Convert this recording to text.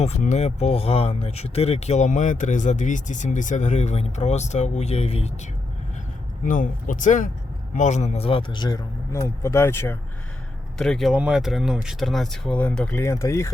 Непогано. 4 кілометри за 270 гривень. Просто уявіть. Ну, оце можна назвати жиром. Ну, подача 3 кілометри, ну, 14 хвилин до клієнта їхати.